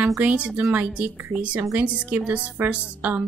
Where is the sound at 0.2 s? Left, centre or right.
Right.